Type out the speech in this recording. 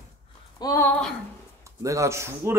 와. 내가 죽으래.